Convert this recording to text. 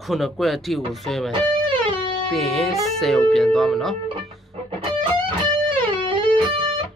9ကွက်အထိကိုဆွဲမယ်။ပြီးရင်10ကိုပြန်သွားမယ်နော်။